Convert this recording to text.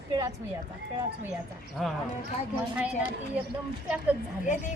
पिळाच होयाचा, पिळाच होयाचा. मग आहे ना, ती एकदम पॅकच झाली.